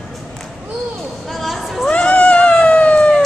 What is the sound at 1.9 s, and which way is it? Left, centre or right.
Cat, left.